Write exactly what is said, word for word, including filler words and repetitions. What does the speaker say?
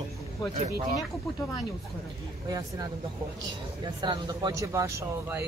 Hoće biti neko putovanje uskoro? Pa ja se nadam da hoće. Ja se nadam da hoće baš ovaj,